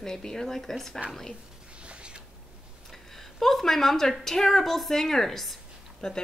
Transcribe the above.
Maybe you're like this family. Both my moms are terrible singers, but they